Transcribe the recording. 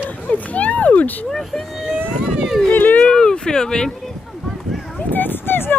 It's huge. Hello, filming. There's